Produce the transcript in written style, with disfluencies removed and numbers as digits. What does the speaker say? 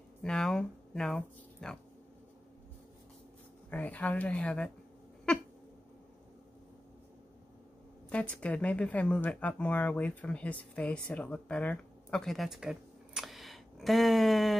No, no, no. All right, how did I have it? That's good. Maybe if I move it up more away from his face, it'll look better. Okay, that's good. Then